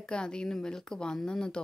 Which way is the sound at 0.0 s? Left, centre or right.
Left.